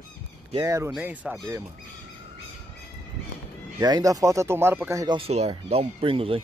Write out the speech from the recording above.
Quero nem saber, mano. E ainda falta tomada pra carregar o celular. Dá um Pringles aí.